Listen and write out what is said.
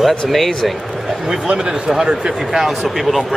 That's amazing. We've limited it to 150 pounds so people don't break.